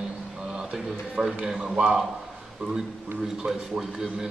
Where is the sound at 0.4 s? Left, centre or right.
Centre.